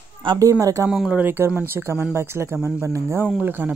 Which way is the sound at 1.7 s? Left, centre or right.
Right.